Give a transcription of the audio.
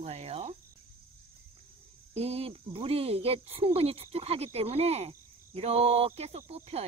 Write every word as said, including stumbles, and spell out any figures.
거예요. 이 물이 이게 충분히 축축하기 때문에 이렇게 쏙 뽑혀요.